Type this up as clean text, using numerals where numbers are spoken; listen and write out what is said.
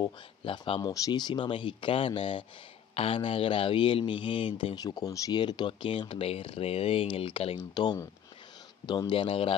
La famosísima mexicana Ana Gabriel, mi gente, en su concierto aquí en RD, en el Calentón, donde Ana